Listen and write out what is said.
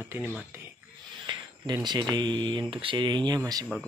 Ini mati. Dan CDI, untuk CDI nya masih bagus.